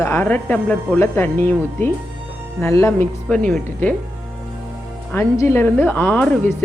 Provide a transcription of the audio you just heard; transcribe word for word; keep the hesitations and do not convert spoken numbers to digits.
அரை டம்ளர் போல் தண்ணியும் ஊற்றி நல்லா மிக்ஸ் பண்ணி விட்டுட்டு அஞ்சுலேருந்து ஆறு விசில்.